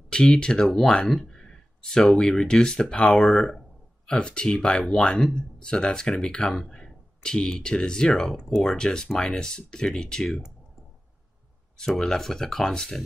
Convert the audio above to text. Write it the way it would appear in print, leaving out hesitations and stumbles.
T to the 1, so we reduce the power of t by 1, so that's going to become t to the 0, or just minus 32. So we're left with a constant.